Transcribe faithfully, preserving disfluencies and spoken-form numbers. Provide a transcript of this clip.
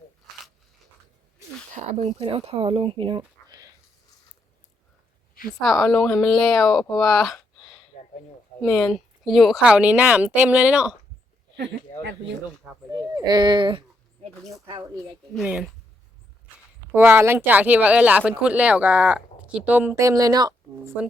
ถ้าเบิ่งเพิ่นเอาท่อลงพี่น้อง ฟ้าวเอาลงให้มันแล้ว เพราะว่า แม่นพายุเข้านี่น้ำเต็มเลยเนาะ เออ ได้พายุเข้าอีกแล้ว แม่น เพราะว่าหลังจากที่ว่าเอ้ยหลาเพิ่นขุดแล้วก็ขี้ต้มเต็มเลยเนาะฝน